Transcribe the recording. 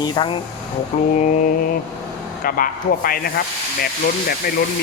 มีทั้ง6รู กระบะทั่วไปนะครับ แบบล้นแบบไม่ล้นมี